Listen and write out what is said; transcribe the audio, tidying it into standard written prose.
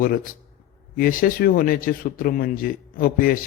यशस्वी होण्याचे सूत्र म्हणजे अपयश.